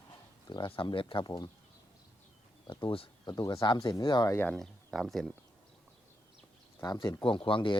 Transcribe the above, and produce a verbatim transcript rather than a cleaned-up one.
ถือว่าสำเร็จครับผม ประตูประตูกับสามเส้นนี่เอาอาจารย์นี่สามเส้น สามเส้นกว้างขวางดี.